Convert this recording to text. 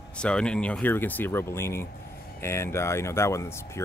So, and you know, here we can see a Roebelenii, and you know, that one's pure.